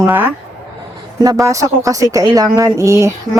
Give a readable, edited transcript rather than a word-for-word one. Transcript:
Nabasa ko kasi kailangan.